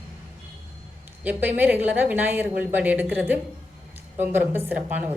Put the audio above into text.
எப்பயுமே ரெகுலராக விநாயகர் வழிபாடு எடுக்கிறது ரொம்ப ரொம்ப சிறப்பான ஒரு.